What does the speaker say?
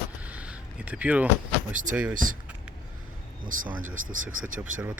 І тепер ось цей ось Лос-Анджелес. Тут це, кстати, обсерваторія.